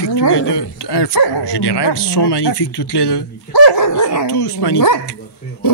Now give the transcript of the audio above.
Tous les deux. Enfin, je dirais, elles sont magnifiques toutes les deux. Ils sont tous magnifiques.